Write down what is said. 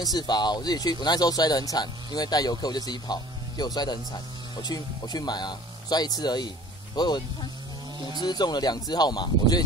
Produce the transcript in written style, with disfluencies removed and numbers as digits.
事法啊，我自己去，我那时候摔得很惨，因为带游客我就自己跑，结果摔得很惨。我去买啊，摔一次而已，所以我5支中了2支号码，我觉得。